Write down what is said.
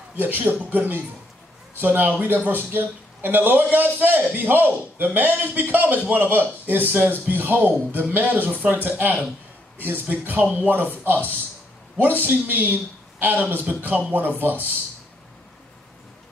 Yeah, tree of good and evil. So now read that verse again. And the Lord God said, behold, the man is become as one of us. It says, behold, the man is referring to Adam, has become one of us. What does he mean Adam has become one of us?